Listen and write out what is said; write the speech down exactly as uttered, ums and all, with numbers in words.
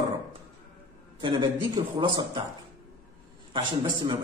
فأنا بديك الخلاصة بتاعته عشان بس ما.